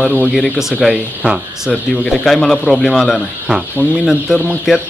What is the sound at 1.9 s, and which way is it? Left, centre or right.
Speech, centre.